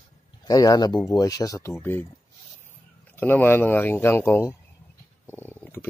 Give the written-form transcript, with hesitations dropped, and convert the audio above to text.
Kaya nabubuhay siya sa tubig. Ito naman ang aking kangkong. Gupit.